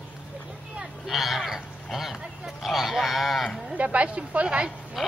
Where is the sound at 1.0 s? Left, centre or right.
Centre.